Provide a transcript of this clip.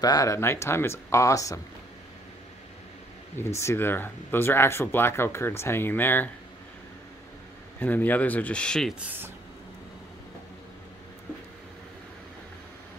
Bad. At nighttime, it's awesome. You can see there, those are actual blackout curtains hanging there. And then the others are just sheets.